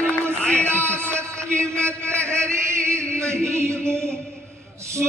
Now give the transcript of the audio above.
सियासत की मैं तहरीर नहीं हूँ।